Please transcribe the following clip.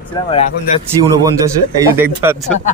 আর এখন যাচ্ছি 49-এ, এই যে দেখতে পাচ্ছ।